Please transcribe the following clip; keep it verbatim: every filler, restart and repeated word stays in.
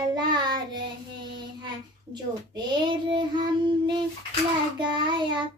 ला रहे हैं। जो पेड़ हमने लगाया।